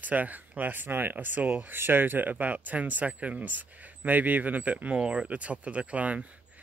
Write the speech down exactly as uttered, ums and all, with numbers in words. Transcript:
Last night I saw showed it about ten seconds, maybe even a bit more at the top of the climb.